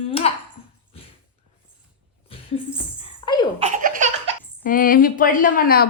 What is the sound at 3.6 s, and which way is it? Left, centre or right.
Laughter, right.